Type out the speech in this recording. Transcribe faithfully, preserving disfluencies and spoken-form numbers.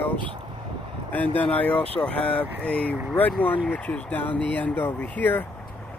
And then I also have a red one, which is down the end over here.